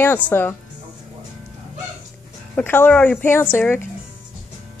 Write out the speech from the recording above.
Pants, though. What color are your pants, Eric?